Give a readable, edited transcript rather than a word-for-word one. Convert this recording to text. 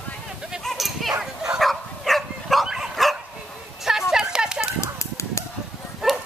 Chest, chest, chest, chest.